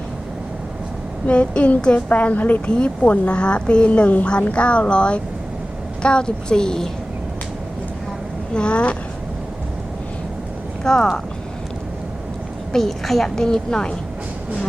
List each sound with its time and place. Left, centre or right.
1.3 s a woman's voice: left
2.6 s a woman's voice: left
8.5 s a woman's voice: left
10.8 s speech: centre
12.7 s a woman's voice: centre